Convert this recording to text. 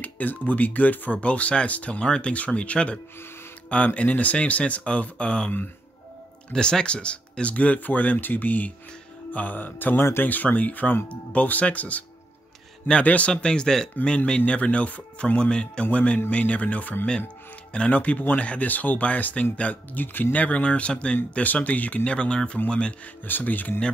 It would be good for both sides to learn things from each other. And in the same sense of the sexes, it's good for them to learn things from both sexes. Now, there's some things that men may never know from women, and women may never know from men. And I know people want to have this whole bias thing that you can never learn something. There's some things you can never learn from women. There's some things you can never